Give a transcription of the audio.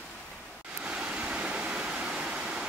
(no speech)